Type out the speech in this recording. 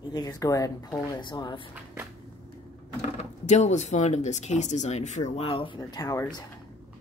You can just go ahead and pull this off. Dell was fond of this case design for a while for their towers.